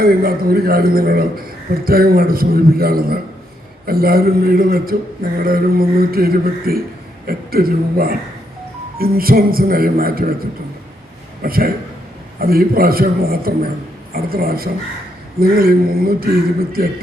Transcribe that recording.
ഇതിനകത്ത് ഒരു കാര്യം നിങ്ങൾ പ്രത്യേകമായിട്ട് സൂചിപ്പിക്കാനുള്ളത്, എല്ലാവരും വീട് വെച്ചു. നിങ്ങളുടെ ഒരു 328 രൂപ ഇൻഷുറൻസിനായി മാറ്റി വെച്ചിട്ടുണ്ട്. പക്ഷേ അത് ഈ പ്രാവശ്യം മാത്രമേ. അടുത്ത പ്രാവശ്യം നിങ്ങൾ ഈ 328.